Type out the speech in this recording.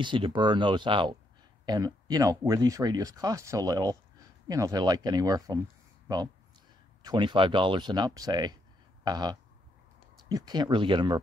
Easy to burn those out. And, you know, where these radios cost so little, you know, they're like anywhere from, well, $25 and up, say, you can't really get them.